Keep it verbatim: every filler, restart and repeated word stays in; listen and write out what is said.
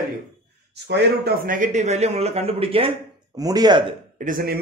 Square root of negative value உங்களால கண்டுபிடிக்க முடியாது. It is an.